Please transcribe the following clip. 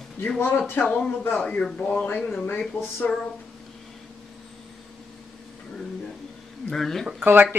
Do you want to tell them about your boiling the maple syrup? Burn it. Collecting.